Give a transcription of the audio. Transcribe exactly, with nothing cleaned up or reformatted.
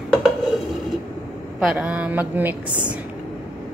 Para mag-mix.